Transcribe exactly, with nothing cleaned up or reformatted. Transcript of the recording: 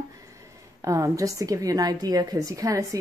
Um, just to give you an idea, 'cause you kinda see